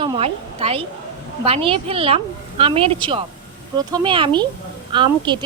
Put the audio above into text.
সময়, তাই বানিয়ে ফেললাম আমের চপ। প্রথমে আমি আম কেটে।